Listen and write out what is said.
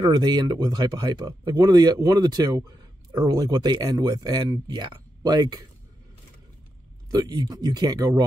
Or they end with Hypa Hypa. Like one of the two, or like what they end with. And yeah, like you can't go wrong.